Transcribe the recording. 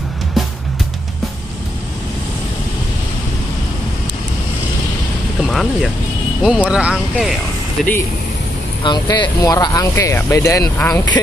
Ini kemana ya? Oh, Muara Angke. Jadi Angke, Muara Angke ya. Bedain Angke.